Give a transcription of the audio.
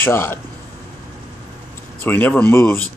Shot. So he never moves.